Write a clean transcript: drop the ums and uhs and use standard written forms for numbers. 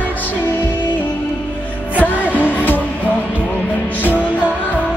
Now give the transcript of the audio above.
情，再不疯狂我们就老。